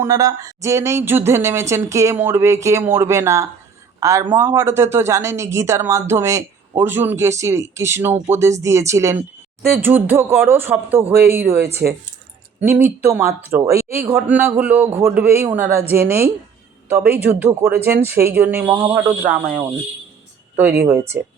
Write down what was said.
ওনারা জেনেই যুদ্ধে নেমেছেন কে মরবে কে মরবে না। আর মহাভারতে তো জানেনই, গীতার মাধ্যমে অর্জুনকে শ্রীকৃষ্ণ উপদেশ দিয়েছিলেন যে যুদ্ধ করো, সব তো হয়েই রয়েছে, নিমিত্ত মাত্র। এই ঘটনাগুলো ঘটবেই ওনারা জেনেই তবেই যুদ্ধ করেছেন। সেই জন্যই মহাভারত রামায়ণ তৈরি হয়েছে।